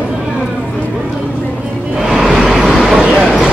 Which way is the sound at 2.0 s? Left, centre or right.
Centre.